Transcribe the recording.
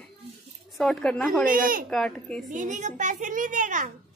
Short करना पड़ेगा काट के। दीदी को पैसे नहीं देगा।